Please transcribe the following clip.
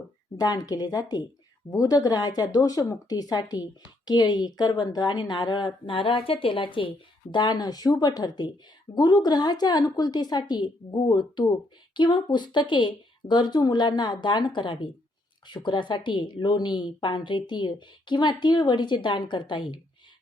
दान केले जाते. बुध ग्रहाच्या दोषमुक्तीसाठी केळी, करवंद आणि नारळाच्या तेलाचे दान शुभ ठरते. गुरुग्रहाच्या अनुकूलतेसाठी गूळ, तूप किंवा पुस्तके गरजू मुलांना दान करावी. शुक्रासाठी लोणी, पांढरे तीळ किंवा तीळवडीचे दान करता येईल.